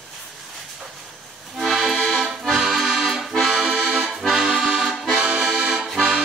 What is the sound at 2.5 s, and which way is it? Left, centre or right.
Accordion, centre.